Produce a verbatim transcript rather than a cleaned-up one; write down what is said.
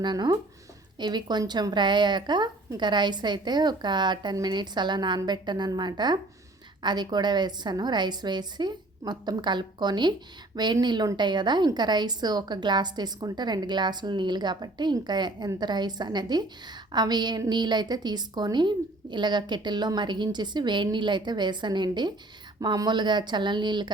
ఇవి కొంచెం ఫ్రై అయ్యాక ఇంకా రైస్ అయితే ఒక టెన్ మినిట్స్ అలా నానబెట్టాను అనమాట. అది కూడా వేస్తాను. రైస్ వేసి మొత్తం కలుపుకొని, వేడి నీళ్ళు ఉంటాయి కదా, ఇంకా రైస్ ఒక గ్లాస్ తీసుకుంటే రెండు గ్లాసులు నీళ్ళు కాబట్టి ఇంకా ఎంత రైస్ అనేది అవి నీళ్ళు అయితే తీసుకొని ఇలాగ కెటిల్లో మరిగించేసి వేడి నీళ్ళు అయితే వేసానండి. మామూలుగా చల్లని నీళ్ళు.